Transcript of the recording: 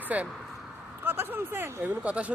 কথা শুনছেন? এগুলো কথা।